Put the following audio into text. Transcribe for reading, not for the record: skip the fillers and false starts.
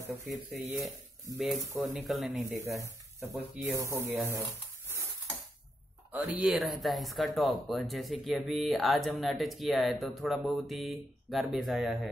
तो फिर से ये बैग को निकलने नहीं देगा। सपोज कि ये हो गया है। और ये रहता है इसका टॉप, जैसे कि अभी आज हमने अटैच किया है तो थोड़ा बहुत ही गार्बेज आया है।